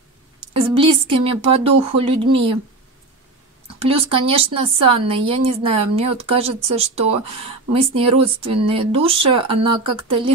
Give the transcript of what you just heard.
С близкими по духу людьми. Плюс, конечно, с Анной. Я не знаю, мне вот кажется, что мы с ней родственные души. Она как-то